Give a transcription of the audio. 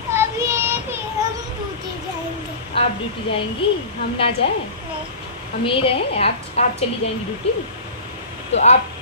अभी हम ड्यूटी जाएंगे। आप ड्यूटी जाएंगी, हम ना जाएं? नहीं। हम यहीं रहें, आप चली जाएंगी ड्यूटी। तो आप।